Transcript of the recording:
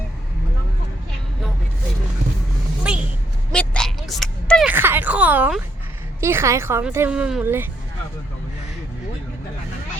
นี่มีแต่ ที่ขายของ ที่ขายของเต็มไปหมดเลย